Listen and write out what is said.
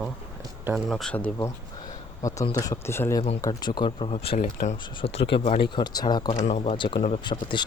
একটা নকশা দেব, অত্যন্ত শক্তিশালী এবং কার্যকর প্রভাবশালী একটা নকশা। শত্রুকে বাড়ি ঘর ছাড়া করানো বা যে কোনো ব্যবসা প্রতিষ্ঠান।